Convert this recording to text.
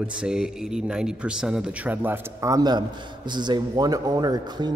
Would say 80-90% of the tread left on them. This is a one owner clean.